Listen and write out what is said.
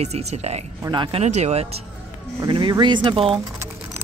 Today. We're not going to do it. We're going to be reasonable.